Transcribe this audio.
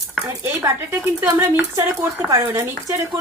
আর এই বাটাটা কিন্তু আমরা মিক্সচারে করতে পারবো না, মিক্সচারে।